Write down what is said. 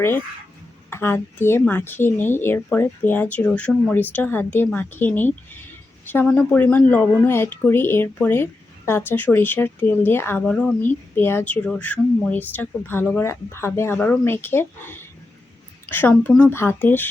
হাত দিয়ে মাখিয়ে নেই। এরপরে পেঁয়াজ, রসুন, মরিচটাও হাত দিয়ে মাখিয়ে নেই। সামান্য পরিমাণ লবণও অ্যাড করি। এরপরে কাঁচা সরিষার তেল দিয়ে আবারও আমি পেঁয়াজ, রসুন, মরিচটা খুব ভালোভাবে আবারও মেখে সম্পূর্ণ ভাতের।